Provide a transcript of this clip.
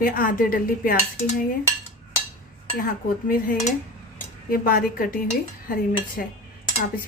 ये आधी डल्ली प्याज की है। ये यहाँ कोतमीर है। ये बारीक कटी हुई हरी मिर्च है। आप इस।